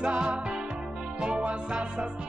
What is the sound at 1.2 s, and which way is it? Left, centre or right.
Music, right.